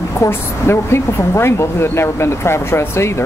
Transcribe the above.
Of course, there were people from Greenville who had never been to Travelers Rest either.